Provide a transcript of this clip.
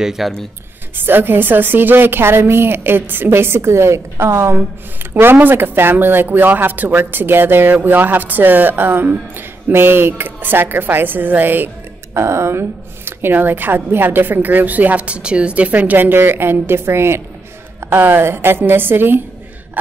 Academy? Okay, so CJ Academy, it's basically like we're almost like a family. Like we all have to work together. We all have to make sacrifices. Like, you know, like how we have different groups. We have to choose different gender and different ethnicity.